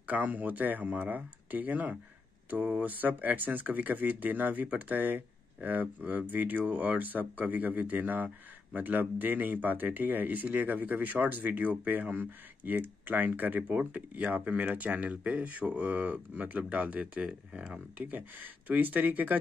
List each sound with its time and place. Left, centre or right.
0.0 s speech: right
13.7 s speech: right